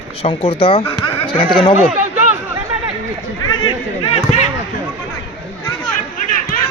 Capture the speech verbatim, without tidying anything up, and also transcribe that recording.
শঙ্করদা, সেখান থেকে নব।